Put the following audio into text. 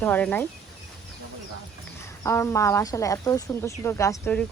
ধরে নাই। আমার মা আসলে এত সুন্দর সুন্দর গাছ তৈরি।